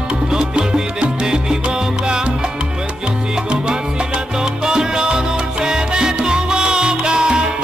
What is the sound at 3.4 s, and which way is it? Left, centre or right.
Salsa music, right.